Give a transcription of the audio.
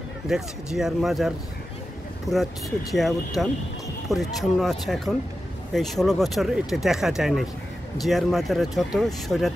দেখছি জিয়ার মাজার পুরা জিয়া উদ্যান খুব পরিচ্ছন্ন আছে এখন। এই 16 বছর এটা দেখা যায়নি। জিয়ার মাজারে যত।